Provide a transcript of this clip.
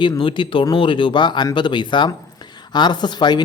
190 രൂപ 50 പൈസ. RSS 5.